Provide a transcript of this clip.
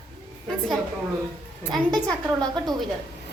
മനസ്സിലായി? രണ്ട് ചക്രമുള്ളതൊക്കെ two wheeler.